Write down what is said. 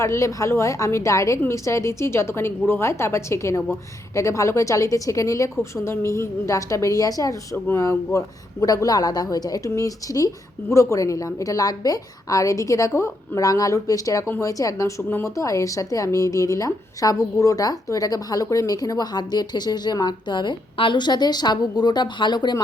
পারলে ভালো হয়। আমি ডাইরেক্ট মিক্সচারে দিচ্ছি, যতখানি গুঁড়ো হয় তারপর ছেঁকে নেবো। এটাকে ভালো করে চালিতে ছেঁকে নিলে খুব সুন্দর মিহি ডাস্টটা বেরিয়ে আসে আর গোটাগুলো আলাদা হয়ে যায়। একটু মিছরি গুঁড়ো করে নিলাম, এটা লাগবে। আর এদিকে দেখো রাঙা আলুর পেস্ট এরকম হয়েছে একদম শুকনো মতো। আর এর সাথে আমি দিয়ে দিলাম সাবু গুঁড়োটা। তো এটাকে ভালো করে মেখে নেবো, হাত দিয়ে ঠেসে ঠেসে মাখতে হবে। আলুর সাথে সাবু গুঁড়োটা ভালো করে।